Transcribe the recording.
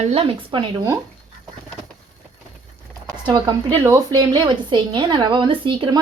நல்லா மிக்ஸ் பண்ணிவிடுவோம். ஸ்டவ்வை கம்ப்ளீட்டாக லோ ஃப்ளேம்லேயே வச்சு செய்யுங்க. நான் ரவை வந்து சீக்கிரமாக